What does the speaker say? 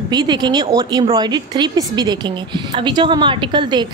भी देखेंगे और एम्ब्रॉयडर्ड 3 पीस भी देखेंगे। अभी जो हम आर्टिकल देख